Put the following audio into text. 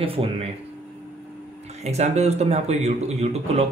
Phone में। Example दोस्तों मैं आपको यूट्यूब को लॉक।